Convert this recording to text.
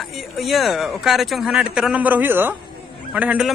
ᱤᱭᱟᱹ, ᱚᱠᱟ ᱨᱮ ᱪᱚᱝ ᱦᱟᱱᱟ 13 ᱱᱚᱢᱵᱚᱨ ᱦᱩᱭᱩᱜ ᱫᱚ, ᱚᱸᱰᱮ ᱦᱮᱱᱰᱞᱩᱢ᱾